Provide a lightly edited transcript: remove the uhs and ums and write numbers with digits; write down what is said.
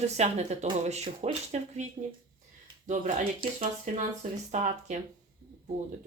Досягнете того, ви що хочете в квітні. Добре, а які ж у вас фінансові статки будуть?